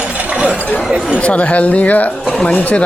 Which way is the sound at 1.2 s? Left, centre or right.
Left.